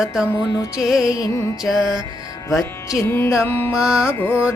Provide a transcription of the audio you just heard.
వ్రతమును చేయించ వచ్చిందమ్మా.